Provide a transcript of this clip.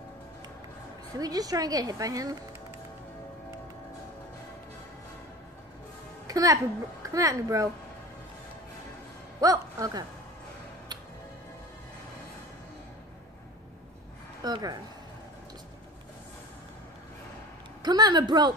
Should we just try and get hit by him? Come at me, bro. Whoa, okay. Okay. Just come at me, bro.